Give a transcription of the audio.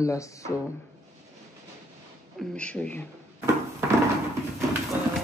So let me show you.